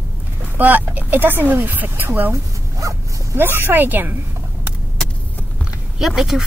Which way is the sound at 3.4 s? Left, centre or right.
Right.